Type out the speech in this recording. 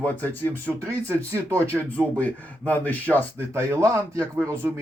27, Су-30, всі точать зуби на нещасний Таїланд, як ви розумієте.